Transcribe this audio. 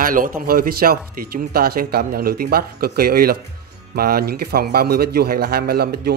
Hai lỗ thông hơi phía sau thì chúng ta sẽ cảm nhận được tiếng bass cực kỳ uy lực. Mà những cái phòng 30 m² hay là 25 m²